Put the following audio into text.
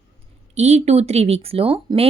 ఈ 2-3 వీక్స్లో మే.